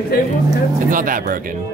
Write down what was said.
It's not that broken.